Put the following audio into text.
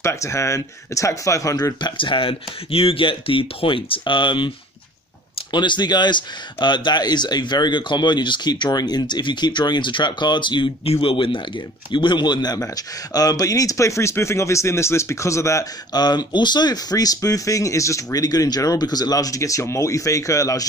Back to hand, attack 500, back to hand. You get the point. Honestly, guys, that is a very good combo, and you just keep drawing in. If you keep drawing into trap cards, you will win that game. You will win that match. But you need to play free spoofing, obviously, in this list because of that. Also, free spoofing is just really good in general because it allows you to get to your Multifaker, allows you